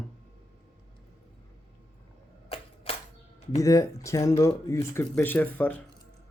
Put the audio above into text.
Bir de Kendo 145F var.